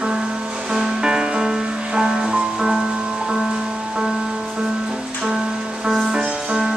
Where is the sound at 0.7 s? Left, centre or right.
Centre.